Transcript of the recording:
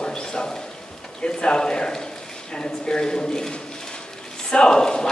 So it's out there, and it's very wounding. So,